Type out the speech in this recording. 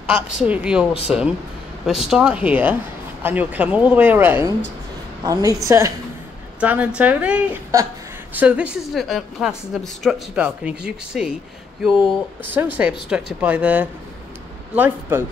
Absolutely awesome. We'll start here and you'll come all the way around and meet Dan and Tony. So this is a class as an obstructed balcony because you can see you're so say obstructed by the lifeboat.